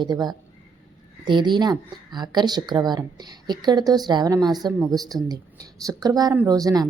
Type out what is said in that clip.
5వ తేదీన ఆఖరి శుక్రవారం. ఇక్కడితో శ్రావణ మాసం ముగుస్తుంది. శుక్రవారం రోజున.